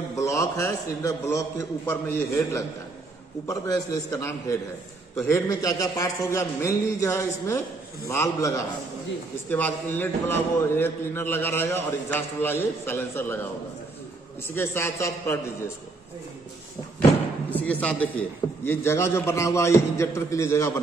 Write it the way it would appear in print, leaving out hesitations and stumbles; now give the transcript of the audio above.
Block है, cylinder block के ऊपर में ये हेड लगता है, ऊपर में इसलिए इसका नाम हेड है। तो हेड में क्या क्या पार्ट्स हो गया, मेनली जो है इसमें वाल्व लगा है, इसके बाद इनलेट वाला वो एयर क्लीनर लगा रहेगा और एग्जॉस्ट वाला ये साइलेंसर लगा होगा। इसी के साथ साथ पढ़ दीजिए इसको। इसी के साथ देखिए ये जगह जो बना हुआ है ये इंजेक्टर के लिए जगह बना।